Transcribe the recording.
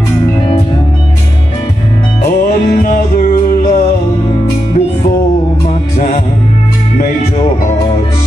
Another love before my time made your heart.